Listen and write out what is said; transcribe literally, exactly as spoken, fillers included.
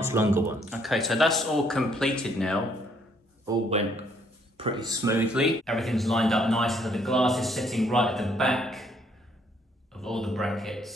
Longer ones. Okay, so that's all completed now. All went pretty smoothly. Everything's lined up nicely, so the glass is sitting right at the back of all the brackets.